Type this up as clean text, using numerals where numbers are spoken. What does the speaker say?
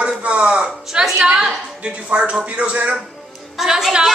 Should I stop? Did you fire torpedoes at him? Should I stop?